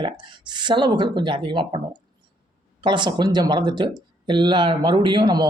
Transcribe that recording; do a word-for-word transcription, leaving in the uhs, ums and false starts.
செலவுகள் கொஞ்சம் அதிகமாக பண்ணுவோம். பழசை கொஞ்சம் மறந்துட்டு எல்லா மறுபடியும் நம்ம.